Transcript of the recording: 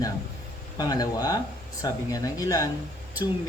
Pangalawa, sabi nga ng ilan, too